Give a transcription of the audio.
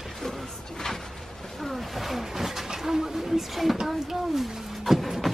A mogę iść album.